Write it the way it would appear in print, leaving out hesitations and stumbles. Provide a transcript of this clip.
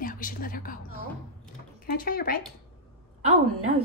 Yeah, we should let her go. Can I try your bike? Oh, no.